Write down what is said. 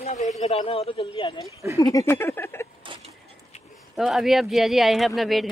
Wait घटाना हो तो जल्दी आ जाए। तो अभी अब जिया जी आए हैं अपना वेट।